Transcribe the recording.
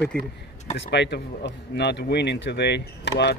Despite of not winning today, what